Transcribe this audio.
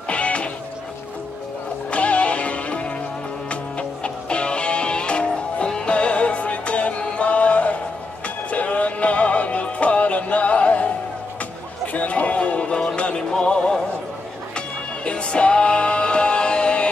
And every day I tear another part and I can't hold on anymore. Inside.